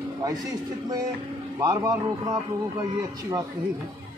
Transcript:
ऐसी स्थिति में बार बार रोकना आप लोगों का ये अच्छी बात नहीं है।